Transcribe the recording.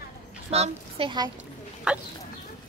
Mom, say hi. Hi.